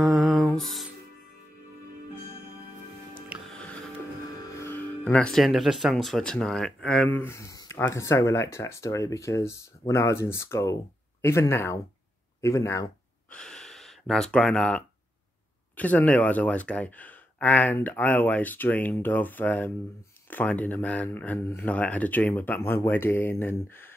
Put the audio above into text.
And that's the end of the songs for tonight. I can so relate to that story because when I was in school, even now, and I was growing up, because I knew I was always gay, and I always dreamed of finding a man, and like, I had a dream about my wedding and